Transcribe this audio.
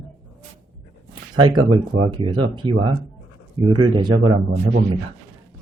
사이값을 구하기 위해서 B와 U를 내적을 한번 해봅니다.